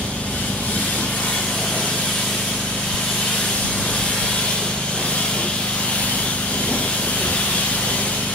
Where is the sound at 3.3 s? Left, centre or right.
Left.